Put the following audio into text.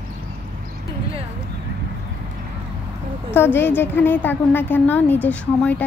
তো যে যেখানেই থাকুন না কেন নিজের সময়টা।